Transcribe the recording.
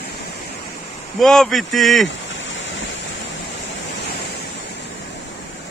Muoviti!